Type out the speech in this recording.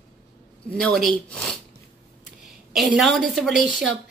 No, they in long distance relationship.